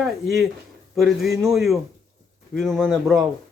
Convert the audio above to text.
І перед війною він у мене брав.